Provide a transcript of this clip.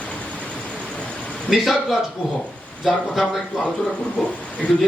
নিষাদরাজ গুহ, যার কথা আমরা একটু আলোচনা করব, একটু।